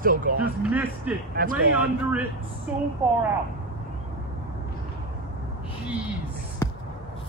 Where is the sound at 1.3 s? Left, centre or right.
Right.